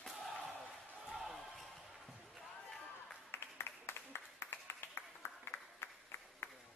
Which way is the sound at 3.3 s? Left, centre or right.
Left.